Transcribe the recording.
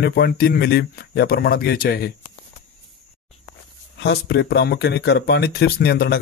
0.3 मिली या प्रमाणात घ्यायचे आहे. हा स्प्रे प्रामुख्याने करपा आणि थ्रिप्स नियंत्रणा.